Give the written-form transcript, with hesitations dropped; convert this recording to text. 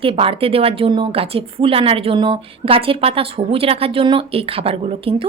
বাড়তে দেওয়ার জন্য, গাছে ফুল আনার জন্য, গাছের পাতা সবুজ রাখার জন্য এই খাবারগুলো কিন্তু।